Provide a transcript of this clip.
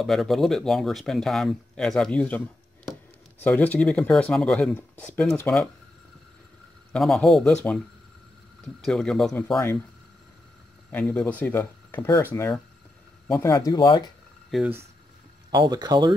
Better, but a little bit longer spin time as I've used them. So just to give you a comparison, I'm going to go ahead and spin this one up. Then I'm going to hold this one to be able to get them both in frame, and you'll be able to see the comparison there. One thing I do like is all the colors.